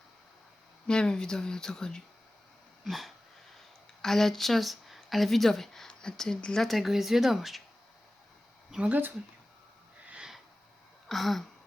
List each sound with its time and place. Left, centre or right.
0.9 s speech: centre
2.8 s speech: centre
6.6 s speech: centre
8.9 s speech: right
11.1 s speech: centre